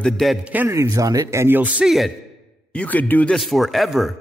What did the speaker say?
The Dead Kennedys on it and you'll see it. You could do this forever.